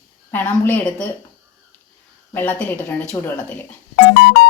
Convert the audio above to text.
പെണംപുളി എടുത്ത് വെള്ളത്തിലിട്ടിട്ടുണ്ട്, ചൂടുവെള്ളത്തിൽ.